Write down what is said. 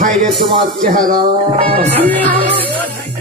হায়রে তোমার চেহারা।